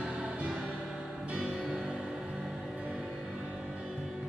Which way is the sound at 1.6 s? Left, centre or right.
Centre.